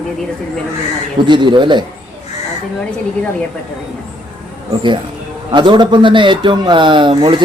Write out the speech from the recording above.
പുതിയ തീര സിനിമയിലൂടെയാണ് അറിയപ്പെട്ടത്. പുതിയ തീരം അല്ലേ? ആ സിനിമയാണ് ശരിക്കും അറിയപ്പെട്ടത് ഞാൻ. ഓക്കെ. അതോടൊപ്പം തന്നെ ഏറ്റവും മോളി.